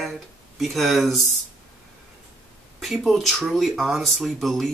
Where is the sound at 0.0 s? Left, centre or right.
Centre.